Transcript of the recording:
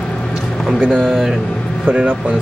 I'm gonna put it up on the